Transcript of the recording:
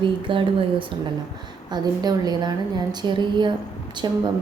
V-Guard wires ഉണ്ടല്ലോ, അതിന്റെ ഉള്ളിൽ നിന്നാണ് ഞാൻ ചെറിയ ചെമ്പം.